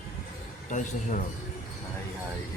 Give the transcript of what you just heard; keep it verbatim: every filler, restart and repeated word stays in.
Tiles na siya. Hi, hi.